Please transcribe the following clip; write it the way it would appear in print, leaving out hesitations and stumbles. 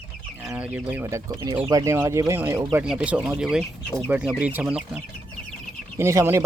Mga kajiboy, madagko kini over ni mga kajiboy, mga over nga piso mga kajiboy, over nga breed sa manok na. Kini sa mo ni.